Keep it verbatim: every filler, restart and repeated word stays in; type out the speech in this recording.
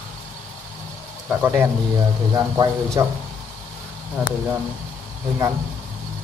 Đã có đèn thì thời gian quay hơi chậm, à, thời gian hơi ngắn.